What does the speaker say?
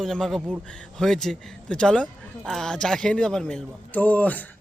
জামা কাপড় হয়েছে। তো চলো চা খেয়ে নিয়ে আবার মেলবো। তো।